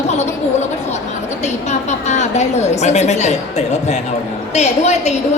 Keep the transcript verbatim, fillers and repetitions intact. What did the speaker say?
พอเราต้องบู๊เราก็ถอดมาแล้วก็ตีป้าป้าป้าได้เลย ไม่ไม่ไม่เตะเตะแล้วแทงเอาอย่างนี้ เตะด้วยตีด้วย